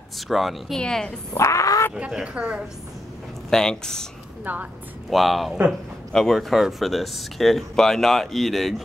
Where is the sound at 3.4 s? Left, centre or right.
Centre.